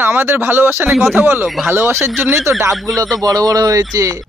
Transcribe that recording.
আমাদের ভালোবাসা নিয়ে কথা বলো, ভালোবাসার জন্যই তো ডাবগুলো তো বড় বড় হয়েছে।